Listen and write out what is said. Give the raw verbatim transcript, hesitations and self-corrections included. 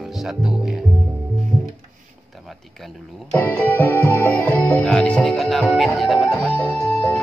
satu ya. Kita matikan dulu. Nah, di sini karena mid ya teman-teman.